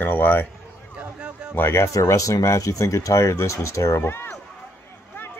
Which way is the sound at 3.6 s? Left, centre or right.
Left.